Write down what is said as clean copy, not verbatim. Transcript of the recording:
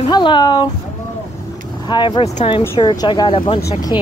Hello. Hi, First Time Church. I got a bunch of